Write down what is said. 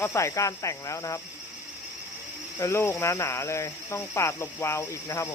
ก็ใส่ก้านแต่งแล้วนะครับ เป็นลูกหนาๆเลย ต้องปาดหลบวาล์วอีกนะครับผม